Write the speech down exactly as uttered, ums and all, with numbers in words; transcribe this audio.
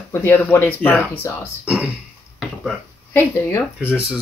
Where the other one is barbecue yeah. sauce. But hey, there you go. Because this is.